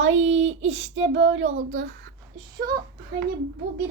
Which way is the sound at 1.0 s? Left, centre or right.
Right.